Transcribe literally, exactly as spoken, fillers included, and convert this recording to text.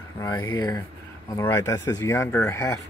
Right here on the right, that's his younger half.